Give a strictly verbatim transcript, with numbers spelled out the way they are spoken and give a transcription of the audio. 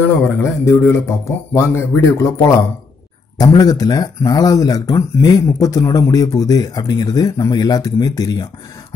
விவரங்களை இந்த வீடியோவில் பார்ப்போம். வாங்க வீடியோக்குள்ளே போகலாம். தமிழகத்தில் நாலாவது லாக்டவுன் மே முப்பத்தொன்னோட முடிய போகுது அப்படிங்கிறது நம்ம எல்லாத்துக்குமே தெரியும்.